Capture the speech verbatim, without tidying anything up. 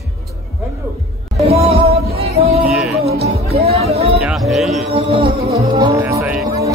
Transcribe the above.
ये क्या है ये? ऐसा एक।